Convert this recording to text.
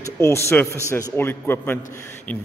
All surfaces, all equipment in.